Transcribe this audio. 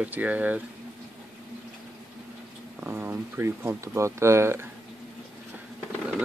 50 I had. I'm pretty pumped about that. And then